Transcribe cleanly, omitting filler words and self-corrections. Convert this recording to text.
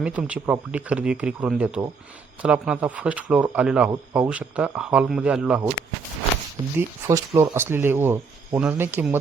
आम्ही तुमची प्रॉपर्टी खरेदी विक्री करून देतो. चला, आपण आता फर्स्ट फ्लोअर आलेलो आहोत. पाहू शकता, हॉलमध्ये आलेलो आहोत. अगदी फर्स्ट फ्लोअर असलेले व ओनरने किंमत.